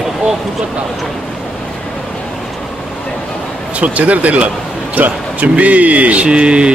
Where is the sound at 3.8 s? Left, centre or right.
Right.